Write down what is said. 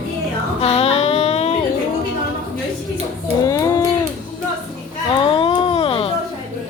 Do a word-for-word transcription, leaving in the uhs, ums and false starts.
아, 우리는 대고기 넣을 만큼 열심히 젓고 오. 듬뿍 넣었으니까 아. 넣으셔야 돼요.